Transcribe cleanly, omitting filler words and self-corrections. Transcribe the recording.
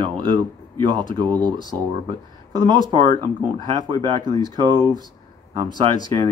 You'll have to go a little bit slower, but for the most part, I'm going halfway back in these coves. I'm side scanning.